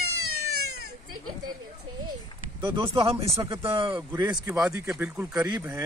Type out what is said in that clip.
तो दोस्तों, हम इस वक्त गुरेज की वादी के बिल्कुल करीब हैं।